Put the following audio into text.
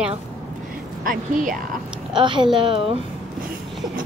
Now. I'm here. Oh, hello.